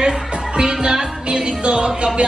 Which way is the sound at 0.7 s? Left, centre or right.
Right.